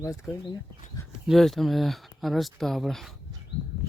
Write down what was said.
વાત કરી તમે જોઈ તમે આ રસ્તો આપણો.